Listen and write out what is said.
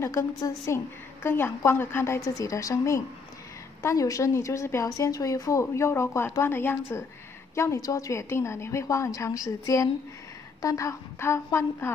得更自信、更阳光的看待自己的生命。但有时你就是表现出一副优柔寡断的样子，要你做决定呢，你会花很长时间。但他换啊。